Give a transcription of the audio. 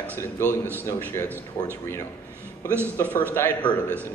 Accident building the snowsheds towards Reno. Well, this is the first I'd heard of this.